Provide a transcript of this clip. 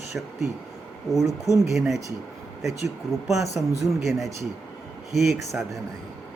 शक्ती ओळखून घेण्याची, त्याची कृपा समजून घेण्याची हे एक साधन आहे.